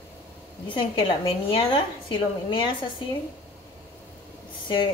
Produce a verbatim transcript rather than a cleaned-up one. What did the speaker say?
Dicen que la meneada, si lo meneas así, se